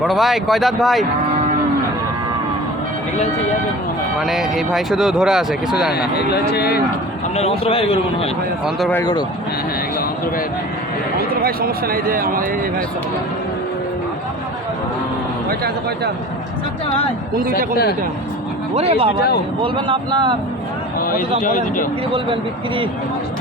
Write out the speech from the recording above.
বড় ভাই কয় দাঁত ভাই? এগুলো হচ্ছে ইয়া গরু মনে হয়। মানে এই ভাই শুধু ধরে আছে, কিছু জানে না। এগুলো হচ্ছে আপনার অন্তর ভাইয়ের গরু মনে হয়। অন্তর ভাই গরু। হ্যাঁ, এগুলো অন্তর ভাইয়ের। অন্তর ভাই সমস্যা নাই যে আমার এই ভাই সব। কয়টা আছে, কয়টা? ভাই কোন দুইটা, কোন দুইটা? ওরে বাবা, বলবেন না আপনার কত দাম এই দুটো, এই বলেন? দুটো। বিক্রি বলবেন, বিক্রি।